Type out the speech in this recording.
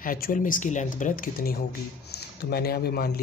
Actual में इसकी length breadth कितनी होगी। तो मैंने यहाँ पे मान ली।